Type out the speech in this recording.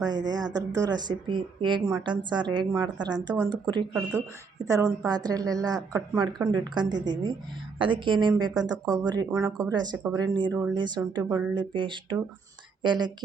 ಇದೆ. ಅದರದ್ದು ರೆಸಿಪಿ ಹೇಗೆ ಮಟನ್ ಸಾರು ಹೇಗೆ ಮಾಡ್ತಾರೆ ಅಂತ ಒಂದು ಕುರಿ ಕಡಿದು ಈ ಥರ ಒಂದು ಪಾತ್ರೆಯಲ್ಲೆಲ್ಲ ಕಟ್ ಮಾಡ್ಕೊಂಡು ಇಟ್ಕೊಂಡಿದ್ದೀವಿ. ಅದಕ್ಕೆ ಏನೇನು ಬೇಕಂತ ಕೊಬ್ಬರಿ, ಒಣ ಕೊಬ್ಬರಿ, ಹಸಿ ಕೊಬ್ಬರಿ, ನೀರುಳ್ಳಿ, ಶುಂಠಿ ಬೆಳ್ಳುಳ್ಳಿ ಪೇಸ್ಟು, ಏಲಕ್ಕಿ.